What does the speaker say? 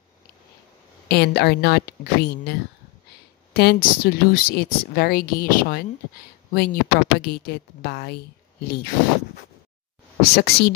and are not green. Tends to lose its variegation when you propagate it by leaf. Succeeding.